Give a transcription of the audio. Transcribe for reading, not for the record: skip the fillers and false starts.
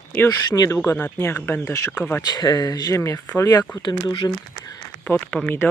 Już niedługo na dniach będę szykować ziemię w foliaku tym dużym pod pomidory.